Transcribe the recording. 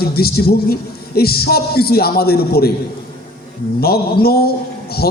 দৃষ্টিভঙ্গি, এই সব কিছুই আমাদের উপরে নগ্ন।